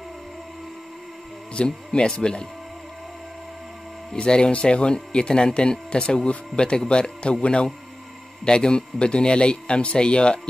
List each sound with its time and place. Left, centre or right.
1.5 s speech: left
4.1 s speech: left